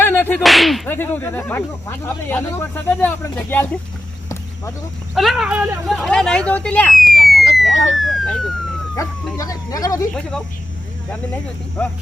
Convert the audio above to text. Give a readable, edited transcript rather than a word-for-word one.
નથી જોતી, નથી જોતી, નથી જોતી. આપણે એની પર સગા છે, આપણે જગ્યા આલતી. અલે, અલે, અલે, અલે, નહીં જોતી લ્યા. નહીં જોતી, નહીં જોતી. હું શું કહું? જમીન નહીં જોતી.